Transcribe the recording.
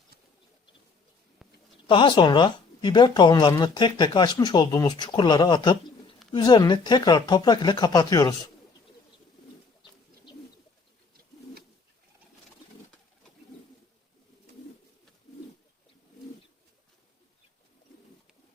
Daha sonra biber tohumlarını tek tek açmış olduğumuz çukurlara atıp üzerini tekrar toprak ile kapatıyoruz.